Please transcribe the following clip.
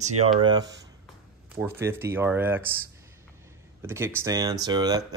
CRF450RX with the kickstand. So that